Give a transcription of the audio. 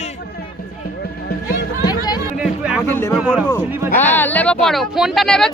আমাকে লেবে পড়বো? হ্যাঁ, লেবে পড়ো, ফোনটা নেবে।